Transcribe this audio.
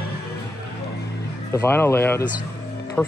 The vinyl layout is perfect.